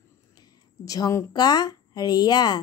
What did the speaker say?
ଝଙ୍କାଳିଆ।